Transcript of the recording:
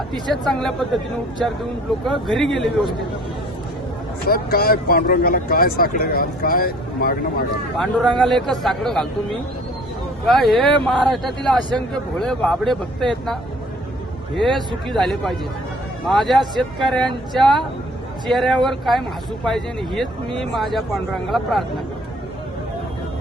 अतिशय चांगल्या पद्धतीने उपचार देऊन लोक घरी गेले व्यवस्थित. साहेब, काय पांडुरंगाला काय साकडं घाल, काय मागणं मागा? पांडुरंगाला एकच साकडं घालतो मी का हे महाराष्ट्रातील असंख्य भोळे भाबडे भक्त आहेत ना, हे सुखी झाले पाहिजे. माझ्या शेतकऱ्यांच्या चेहऱ्यावर कायम हसू पाहिजे आणि हेच मी माझ्या पांडुरंगाला प्रार्थना करतो.